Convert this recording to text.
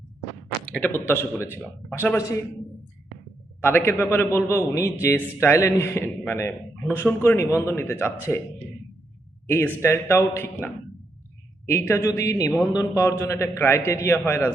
এটা প্রত্যাশা করেছিলাম। পাশাপাশি তারেকের ব্যাপারে বলবো, উনি যে স্টাইলে মানে অনুসরণ করে নিবন্ধন নিতে চাচ্ছে, এই স্টাইলটাও ঠিক না। এইটা যদি নিবন্ধন পাওয়ার জন্য একটা ক্রাইটেরিয়া হয়।